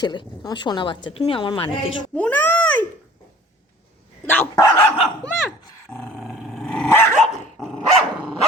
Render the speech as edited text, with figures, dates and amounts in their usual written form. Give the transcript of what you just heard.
ছেলে, আমার সোনা বাচ্চা, তুমি আমার মানিকে। মুনাই দাও। মা।